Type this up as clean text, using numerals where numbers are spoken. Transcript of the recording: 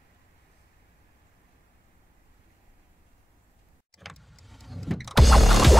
(no speech)